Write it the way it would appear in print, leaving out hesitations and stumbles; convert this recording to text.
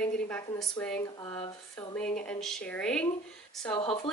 Getting back in the swing of filming and sharing. So hopefully